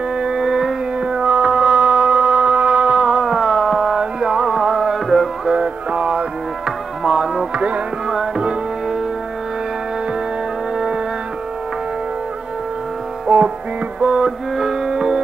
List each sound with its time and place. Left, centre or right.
0.2 s a sound: centre
1.0 s music: right; by 5.5 s centre
5.5 s music: right
7.0 s music: centre
7.5 s music: right
8.1 s tabla: right
13.3 s music: centre
13.9 s music: right
14.6 s music: centre